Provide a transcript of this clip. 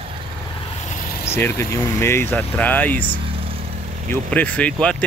Cerca de um mês atrás, e o prefeito atendeu.